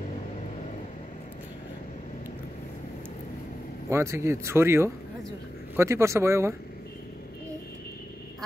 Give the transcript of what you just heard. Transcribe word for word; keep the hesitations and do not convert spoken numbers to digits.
उहाँ चाहिँ के छोरी हो? हजुर। कति वर्ष भयो उहाँ?